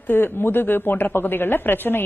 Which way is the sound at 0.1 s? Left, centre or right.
Left.